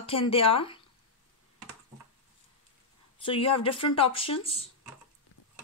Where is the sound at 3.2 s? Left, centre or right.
Centre.